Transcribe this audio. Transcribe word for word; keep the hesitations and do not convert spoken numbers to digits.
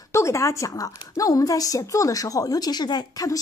都给大家讲了。那我们在写作的时候，尤其是在看图。